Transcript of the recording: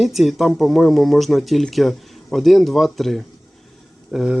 І там, по-моєму, можна тільки 1, 2, 3.